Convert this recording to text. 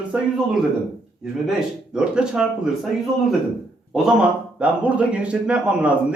100 olur dedim. 25 4 ile çarpılırsa 100 olur dedim. O zaman ben burada genişletme yapmam lazım.